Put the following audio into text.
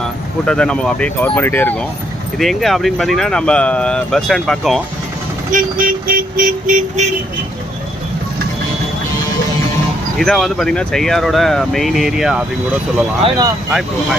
கூட்டத்தை நம்ம அப்படியே கவர் பண்ணிகிட்டே இருக்கோம். இது எங்கே அப்படின்னு பார்த்தீங்கன்னா நம்ம பஸ் ஸ்டாண்ட் பக்கம். இதான் வந்து பார்த்தீங்கன்னா செய்யாரோட மெயின் ஏரியா அப்படின்னு கூட சொல்லலாம். Hi bro, hi.